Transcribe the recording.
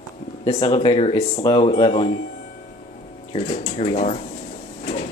This elevator is slow at leveling. Here we are.